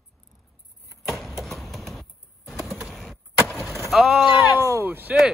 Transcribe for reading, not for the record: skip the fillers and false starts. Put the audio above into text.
Oh, shit.